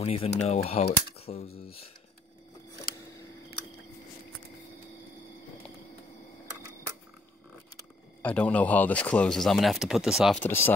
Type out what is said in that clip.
Don't even know how it closes. I don't know how this closes. I'm gonna have to put this off to the side.